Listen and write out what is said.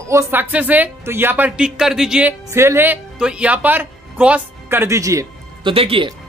वो सक्सेस है तो यहाँ पर टिक कर दीजिए, फेल है तो यहाँ पर क्रॉस कर दीजिए। तो देखिए।